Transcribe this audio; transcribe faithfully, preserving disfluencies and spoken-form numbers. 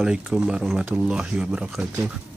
Assalamualaikum warahmatullahi wabarakatuh.